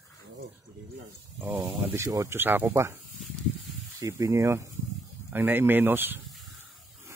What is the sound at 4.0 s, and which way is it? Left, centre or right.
Speech, centre.